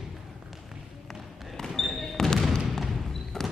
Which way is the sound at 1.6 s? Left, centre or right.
Centre.